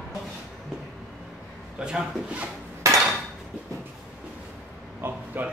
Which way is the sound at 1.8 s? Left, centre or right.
Centre.